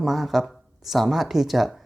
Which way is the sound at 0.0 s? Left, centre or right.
Centre.